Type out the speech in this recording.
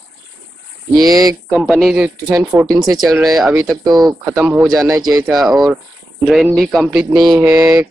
ये कंपनी 2014 से चल रहा है, अभी तक तो ख़त्म हो जाना ही चाहिए था। और ड्रेन भी कंप्लीट नहीं है।